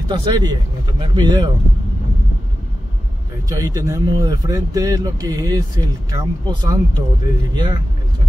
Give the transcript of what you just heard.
Esta serie, en el primer video. De hecho, ahí tenemos de frente lo que es el Campo Santo, te diría el